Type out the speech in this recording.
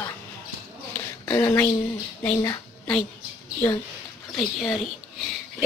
Ano na, 9, 9 na, 9. Yun. Patay Jerry.